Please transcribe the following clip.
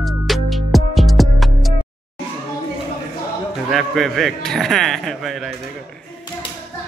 ऱ्यापको effect बाहिर आइदिएको।